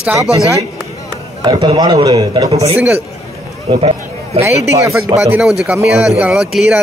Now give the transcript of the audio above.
Stop அங்க. அற்புதமான ஒரு தடுப்பு பணி. Single. Lighting effect பார்த்தீங்கன்னா கொஞ்சம் கம்மியாக தான் இருக்கு, அவ்வளோ கிளியராக.